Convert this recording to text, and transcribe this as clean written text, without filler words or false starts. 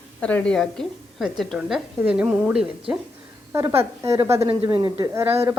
റെഡിയാക്കി വെച്ചിട്ടുണ്ട്. ഇതിന് മൂടി വെച്ച് ഒരു 15 മിനിറ്റ്, ഒരു